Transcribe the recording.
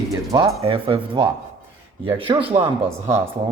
G2 FF2. Якщо ж лампа згасла,